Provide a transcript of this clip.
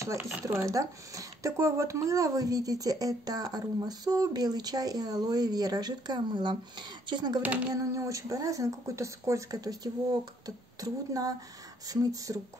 Из строя, да. Такое вот мыло вы видите, это Aroma Soap, белый чай и алоэ вера, жидкое мыло. Честно говоря, мне оно не очень понравилось, оно какое-то скользкое, то есть его как-то трудно смыть с рук.